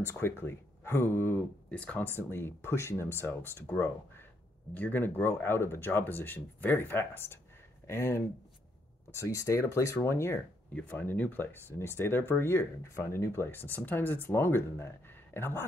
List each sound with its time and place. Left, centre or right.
0.0 s speech: left
1.7 s speech: centre
2.2 s speech: left
10.7 s speech: centre